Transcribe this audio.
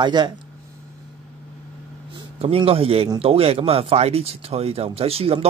啫。咁應該係贏唔到嘅，咁啊快啲撤退就唔使輸咁多。